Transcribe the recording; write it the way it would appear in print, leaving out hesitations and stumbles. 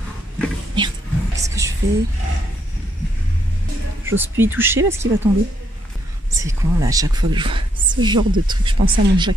Merde, qu'est-ce que je fais? J'ose plus y toucher parce qu'il va tomber. C'est con, là, à chaque fois que je vois ce genre de truc, je pense à mon.